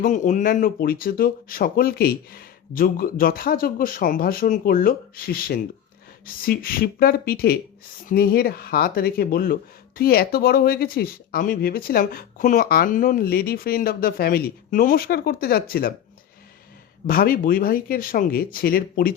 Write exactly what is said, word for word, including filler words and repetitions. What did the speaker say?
এবং অন্যান্য পরিচিত সকলকেই যোগ্য যথাযোগ্য সম্ভাষণ করল শীর্ষেন্দু। শিপ্রার পিঠে স্নেহের হাত রেখে বলল, তুই এত বড় হয়ে গেছিস, আমি ভেবেছিলাম কোনো unknown lady friend of the family, নমস্কার করতে যাচ্ছিলাম। ভাবি বৈবাহিকের সঙ্গে ছেলের পরিচয়।